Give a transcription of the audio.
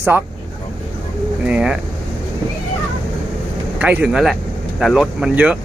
ซอก นี่ฮะ ใกล้ถึงแล้วแหละ แต่รถมันเยอะ